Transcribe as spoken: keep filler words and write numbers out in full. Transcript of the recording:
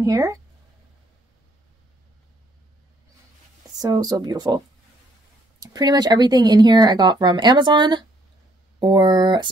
Here. So, so beautiful. Pretty much everything in here I got from Amazon or